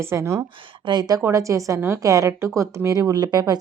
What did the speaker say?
చేశాను. రైతా కూడా చేశాను. క్యారెట్, కొత్తిమీర, ఉల్లిపాయ.